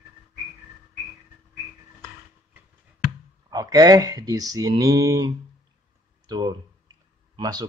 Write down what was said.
Oke, di sini tuh masuk.